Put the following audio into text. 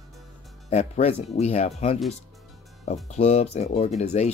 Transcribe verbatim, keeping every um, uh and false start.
At present, we have hundreds of clubs and organizations.